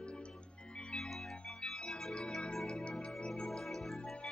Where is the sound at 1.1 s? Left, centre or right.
Centre.